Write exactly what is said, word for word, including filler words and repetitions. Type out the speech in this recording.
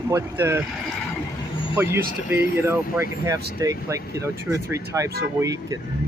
What, uh, what used to be, you know, where I could have steak like, you know, two or three times a week, and